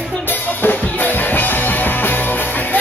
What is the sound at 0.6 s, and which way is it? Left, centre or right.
Music, left.